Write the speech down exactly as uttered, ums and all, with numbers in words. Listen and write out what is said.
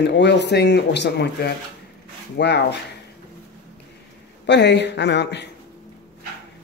An oil thing or something like that. Wow. But hey, I'm out.